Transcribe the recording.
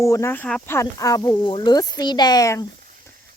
นะคะ พันธุ์อาบูหรือสีแดง